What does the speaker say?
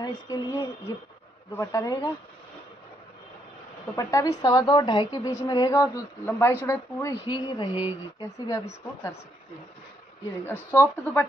इसके लिए ये दुपट्टा रहेगा। दुपट्टा भी 2.25 2.5 के बीच में रहेगा और लंबाई चौड़ाई पूरी ही रहेगी, कैसे भी आप इसको कर सकते हैं। ये देखिए, और सॉफ्ट दुपट्टा।